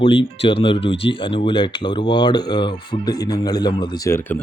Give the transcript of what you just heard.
പുളിയും ചേർന്നൊരു രുചി അനുകൂലമായിട്ടുള്ള ഒരുപാട് ഫുഡ് ഇനങ്ങളിൽ നമ്മളത് ചേർക്കുന്നുണ്ട്.